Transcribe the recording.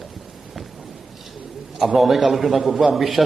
আমরা অনেক আলোচনা করবো। আমি বিশ্বাস।